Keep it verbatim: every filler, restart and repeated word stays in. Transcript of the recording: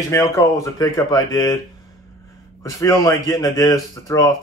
Mail call was a pickup I did. Was feeling like getting a disc to throw off.